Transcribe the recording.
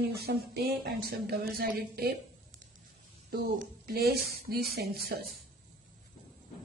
Use some tape and some double-sided tape to place these sensors.